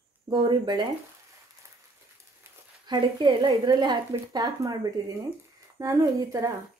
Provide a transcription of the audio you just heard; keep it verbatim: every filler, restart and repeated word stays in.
ಗೌರಿ ಬಳೆ, ಅಡಿಕೆ ಎಲ್ಲ ಇದರಲ್ಲೇ ಹಾಕಿಬಿಟ್ಟು ಪ್ಯಾಕ್ ಮಾಡಿಬಿಟ್ಟಿದ್ದೀನಿ ನಾನು. ಈ ಥರ.